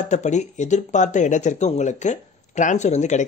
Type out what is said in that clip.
எதிர்பார்த்த இடத்திற்கு உங்களுக்கு டிரான்ஸ்ஃபர் வந்து கிடைக்கும்.